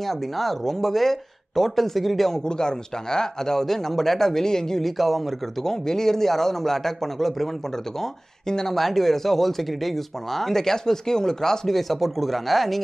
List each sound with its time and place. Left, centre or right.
0.0 s speech: centre
2.3 s speech: left
4.8 s speech: centre
5.6 s speech: centre
8.5 s speech: centre
8.7 s speech: centre
11.7 s speech: centre